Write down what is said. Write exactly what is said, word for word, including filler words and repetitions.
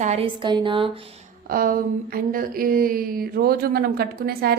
శారీస్కైనా and ఈ రోజు మనం కట్టుకునే శారీస్.